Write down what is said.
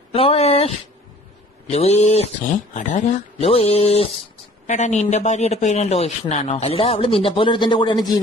ലോയേഷ്, Luis. അടാരാ Luis? എടാ, നിന്റെ ഭാര്യയുടെ പേരും ലോയിഷ് എന്നാണോ? അല്ലടാ, അവള് നിന്നെ പോലെ ഒരുത്തന്റെ കൂടെയാണ്.